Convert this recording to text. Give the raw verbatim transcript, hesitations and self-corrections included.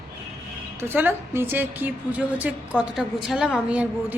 তো চলো, নিচে কি পুজো হচ্ছে, কতটা গুছালাম আমি আর বৌদি।